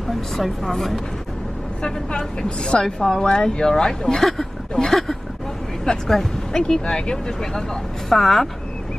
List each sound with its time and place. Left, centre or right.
0.4 s speech: centre
1.8 s a woman's voice: left
8.1 s speech: centre